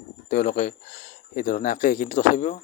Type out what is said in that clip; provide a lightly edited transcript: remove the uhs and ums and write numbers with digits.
তেওঁলোকে সেইধৰণে আঁকে, কিন্তু তথাপিও।